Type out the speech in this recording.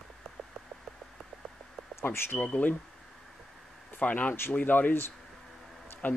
I'm struggling. Financially, that is. And